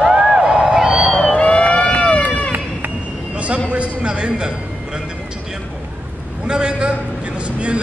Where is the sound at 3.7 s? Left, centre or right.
Right.